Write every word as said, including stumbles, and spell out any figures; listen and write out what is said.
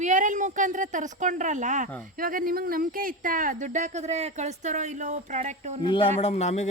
We are L ಮುಖಾಂತರ ತರಿಸ್ಕೊಂಡ್ರಲ್ಲ, ಇವಾಗ ನಿಮಗ್ ನಂಬಿಕೆ ಇತ್ತಾ, ದುಡ್ಡು ಹಾಕಿದ್ರೆ ಕಳಿಸ್ತಾರೋ ಇಲ್ಲೋ ಪ್ರಾಡಕ್ಟ್? ಇಲ್ಲ ಮೇಡಮ್, ನಮಗೆ.